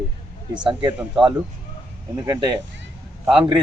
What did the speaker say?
ఈ సంకేతం చాలు. ఎందుకంటే కాంగ్రెస్.